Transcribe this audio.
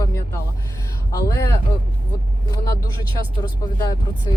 Пам'ятала. Але от вона дуже часто розповідає про цей.